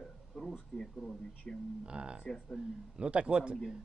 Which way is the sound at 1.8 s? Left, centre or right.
Centre.